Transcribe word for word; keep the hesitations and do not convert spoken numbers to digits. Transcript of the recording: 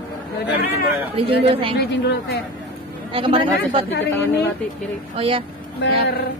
Bridging dulu, sayang. Bridging dulu kayak. Eh, kemarin kan sempat Hari ini Oh iya. Ber.